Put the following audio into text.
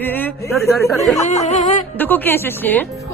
誰誰誰？どこ県出身？